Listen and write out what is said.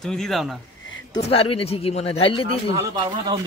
তুমি দিয়ে দাও না। তুই পারবি না ঠিকই মনে হয়, ঢাইলে দিয়ে দিবি। ভালো পারবো না তখন।